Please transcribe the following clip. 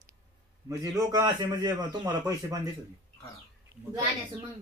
म्हणजे लोक असे म्हणजे तुम्हाला पैसे पण देत होते. हा. गाण्याचं मग.